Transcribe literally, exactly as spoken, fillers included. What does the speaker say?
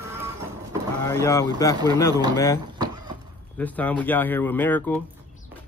All right, y'all, we back with another one, man. This time we got here with Miracle.